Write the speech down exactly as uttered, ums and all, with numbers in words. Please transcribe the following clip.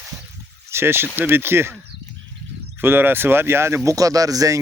Çeşitli bitki florası var. Yani bu kadar zengin.